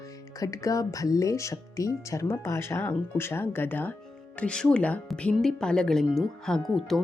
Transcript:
ಖಡ್ಗ, ಭಲ್ಲೆ, ಶಕ್ತಿ, ಚರ್ಮಪಾಶ, ಅಂಕುಶ, ಗದಾ, ತ್ರಿಶೂಲ, ಭಿಂಡಿಪಾಲಗಳನ್ನು ಹಾಗೂ.